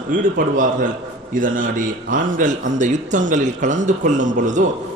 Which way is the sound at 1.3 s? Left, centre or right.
Right.